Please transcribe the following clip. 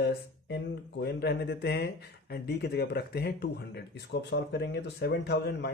N को N रहने देते हैं एंड D के जगह पर रखते हैं 200। इसको आप सॉल्व करेंगे तो 7000।